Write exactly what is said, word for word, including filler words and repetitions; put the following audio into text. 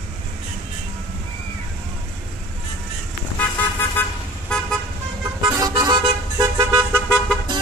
(no speech)